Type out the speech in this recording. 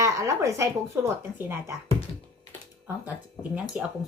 เราบ่ได้ใส่ผงชูรสจังซี่นะจ้ะ เอาก็กินยังสิเอาผง